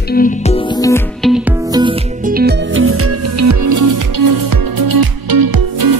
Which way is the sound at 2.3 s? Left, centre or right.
Right.